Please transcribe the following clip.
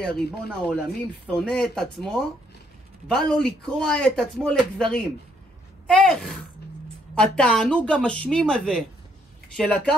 ריבון העולמים שונא את עצמו, בא לו לקרוע את עצמו לגזרים. איך התענוג המשמים הזה שלקח